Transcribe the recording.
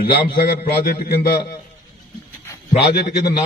Ramsagar project కింద.